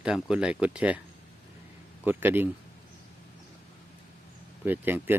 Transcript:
ตามกดไลค์กดแชร์ กดกระดิ่ง เพื่อแจ้งเตือน